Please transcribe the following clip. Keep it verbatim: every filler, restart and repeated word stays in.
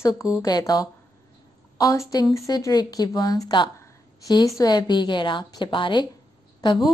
ဆွတ်ခူးခဲ့သော Austin Cedric Gibbons ကရေးဆွဲပေးခဲ့တာဖြစ်ပါတယ်။ပန်းပု။